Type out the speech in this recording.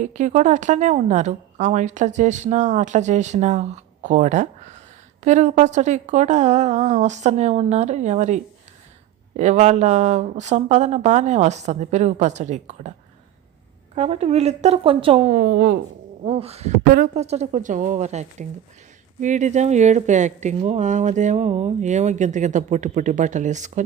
కూడా అట్లనే ఉన్నారు. ఆమె ఇట్లా చేసినా అట్లా చేసినా కూడా పెరుగు పచ్చడికి కూడా వస్తూనే ఉన్నారు. ఎవరి వాళ్ళ సంపాదన బాగానే వస్తుంది పెరుగు పచ్చడికి కూడా. కాబట్టి వీళ్ళిద్దరు కొంచెం పెరుగు పచ్చడి కొంచెం ఓవర్ యాక్టింగ్, వీడిదేమో ఏడుపు యాక్టింగు, ఆమెదేమో ఏమో గింత గింత పొట్టి పొట్టి బట్టలు వేసుకొని.